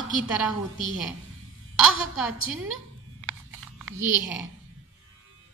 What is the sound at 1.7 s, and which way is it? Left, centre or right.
Speech, centre.